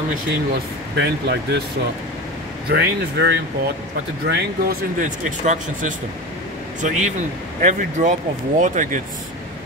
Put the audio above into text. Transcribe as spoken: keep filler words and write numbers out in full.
Machine was bent like this, so drain is very important, but the drain goes in the extraction system. So even every drop of water gets.